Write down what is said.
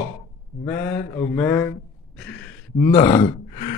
Man, oh man. No.